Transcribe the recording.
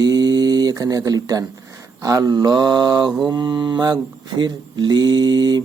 এখানে এক আলিফ টান। আল্লাহুম্মা গফির লি।